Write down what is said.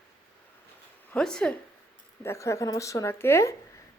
হয়েছে? দেখো এখন আমার সোনাকে।